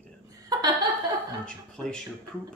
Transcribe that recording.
In. I want you to place your poop.